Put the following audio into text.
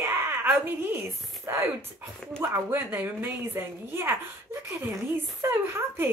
I mean, he's so, wow, weren't they amazing? Yeah, look at him, he's so happy.